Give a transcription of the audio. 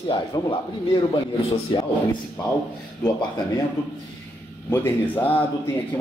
Vamos lá. Primeiro banheiro social, principal do apartamento, modernizado, tem aqui.